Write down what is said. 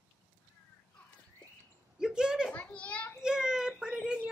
You get it. One here. Yay, put it in your